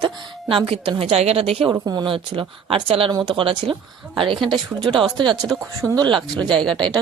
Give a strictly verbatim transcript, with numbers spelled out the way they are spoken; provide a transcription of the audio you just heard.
নাম কীর্তন হয়। জায়গাটা দেখে ওরকম মনে হচ্ছিল, আর চালার মতো করা ছিল। আর এখানটা সূর্যটা অস্ত যাচ্ছে, তো খুব সুন্দর লাগছিল জায়গাটা। এটা।